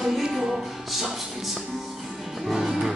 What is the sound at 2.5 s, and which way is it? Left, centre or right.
Music, centre.